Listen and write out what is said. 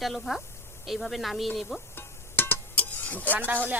চালো ভাব, এইভাবে নামিয়ে নেব। ঠান্ডা হলে।